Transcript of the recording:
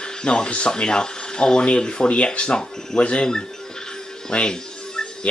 No one can stop me now. I will kneel before the X-Naut Wazim. Wayne.